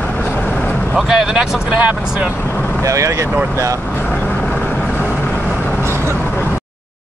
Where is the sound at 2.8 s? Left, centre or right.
Right.